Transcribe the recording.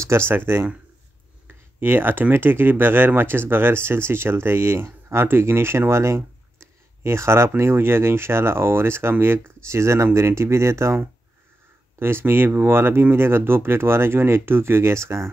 कर सकते हैं। ये ऑटोमेटिकली बग़ैर माचिस बग़ैर सेल से चलता है। ये ऑटो इग्निशन वाले, ये ख़राब नहीं हो जाएगा इंशाल्लाह। और इसका हम एक सीज़न हम गारंटी भी देता हूँ। तो इसमें ये वाला भी मिलेगा, 2 प्लेट वाला जो है ना 2 क्यू गैस का।